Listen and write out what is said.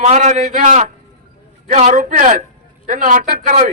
मारहाणीच्या जे आरोपी आहेत त्यांना अटक करावी.